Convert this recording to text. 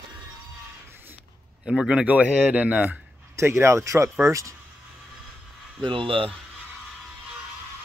And we're gonna go ahead and take it out of the truck first. Little